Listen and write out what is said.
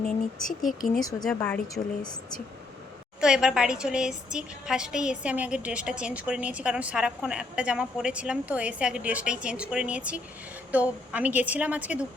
নিচ্ছি, দিয়ে কিনে সোজা বাড়ি চলে এসেছি। তো এবার বাড়ি চলে এসেছি। ফার্স্টেই এসে আমি আগে ড্রেসটা চেঞ্জ করে নিয়েছি, কারণ সারাক্ষণ একটা জামা পরেছিলাম, তো এসে আগে ড্রেসটাই চেঞ্জ করে নিয়েছি। তো আমি গেছিলাম আজকে দুপুর।